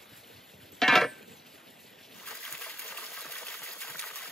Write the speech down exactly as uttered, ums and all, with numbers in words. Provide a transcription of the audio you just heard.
(no speech)